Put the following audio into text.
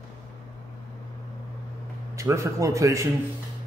Terrific location.